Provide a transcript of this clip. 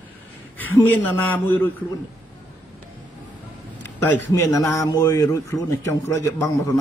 គ្មាននរណាមួយរួចខ្លួន តែគ្មាននរណាមួយរួចខ្លួន នៅចុងក្រោយគេបង់មក។